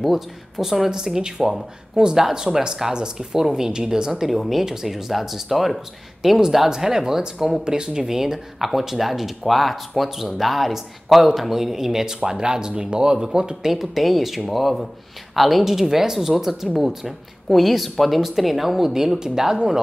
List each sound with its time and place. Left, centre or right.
0.0 s speech: centre
4.1 s speech: centre